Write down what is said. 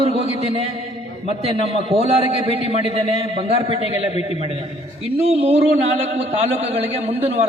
ಹೋಗಿದ್ದೇನೆ, ಮತ್ತು ನಮ್ಮ ಕೋಲಾರಕ್ಕೆ ಭೇಟಿ ಮಾಡಿದ್ದೇನೆ, ಬಂಗಾರಪೇಟೆಗೆಲ್ಲ ಭೇಟಿ ಮಾಡಿದ್ದೇನೆ. ಇನ್ನೂ 3-4 ತಾಲೂಕುಗಳಿಗೆ ಮುಂದಿನ ವಾರ.